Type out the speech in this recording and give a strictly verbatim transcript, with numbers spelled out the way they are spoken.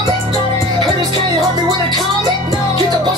Haters can't hurt me with a comment. Get the bus.